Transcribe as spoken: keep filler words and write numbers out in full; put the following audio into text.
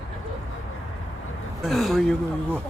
이거 이거 이거.